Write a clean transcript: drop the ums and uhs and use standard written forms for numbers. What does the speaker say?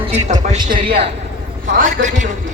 तपश्चर्या फार कठीण होती.